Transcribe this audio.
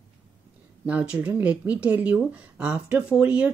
Now children, let me tell you, after 4 years